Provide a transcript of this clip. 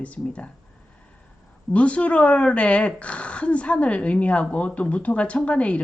있습니다. 무술월의 큰 산을 의미하고 또 무토가 천간에.